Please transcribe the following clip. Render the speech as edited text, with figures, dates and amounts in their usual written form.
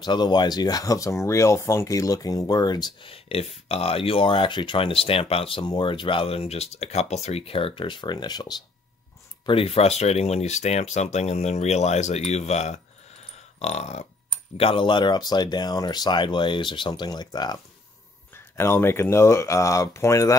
Otherwise, you have some real funky looking words if you are actually trying to stamp out some words rather than just a couple, three characters for initials. Pretty frustrating when you stamp something and then realize that you've got a letter upside down or sideways or something like that. And I'll make a note point of that.